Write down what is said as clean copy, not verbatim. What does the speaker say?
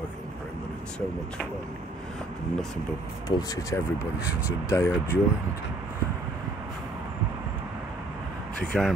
Working for him, but it's so much fun. And nothing but bullshit everybody since the day I joined. I think I'm